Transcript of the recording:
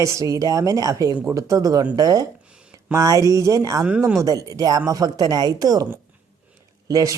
ശ്രീരാമന് അഭയം കൊടുത്തതുകൊണ്ട് മാരീചൻ അന്നു മുതൽ രാമഭക്തനായി തീർന്നു.